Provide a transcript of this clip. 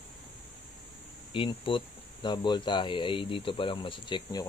Input na voltahe ay dito pa lang mache-check nyo.